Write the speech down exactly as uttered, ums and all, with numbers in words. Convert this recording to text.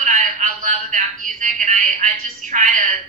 What I, I love about music, and I, I just try to